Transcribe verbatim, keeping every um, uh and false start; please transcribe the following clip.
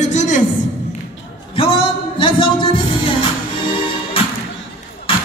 Do this. Come on, let's all do this again.